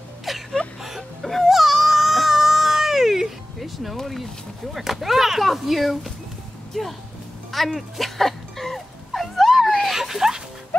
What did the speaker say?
Why? Vishnu, what are you doing? Fuck off, you! Yeah. I'm sorry!